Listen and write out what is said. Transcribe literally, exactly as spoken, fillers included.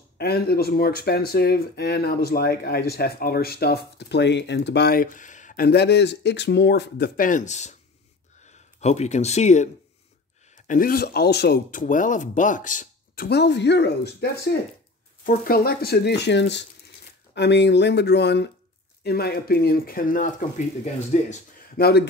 And it was more expensive, and I was like, I just have other stuff to play and to buy. And that is X-Morph Defense. Hope you can see it. And this was also twelve bucks. twelve euros, that's it. For collector's editions, I mean, Limited Run, in my opinion, cannot compete against this. Now, the